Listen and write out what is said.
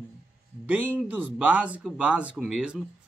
Bem dos básico, básico mesmo.